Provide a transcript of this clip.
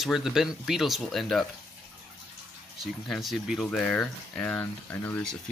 Where the beetles will end up. So you can kind of see a beetle there, and I know there's a few.